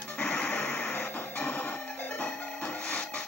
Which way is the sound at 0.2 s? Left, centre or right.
Left.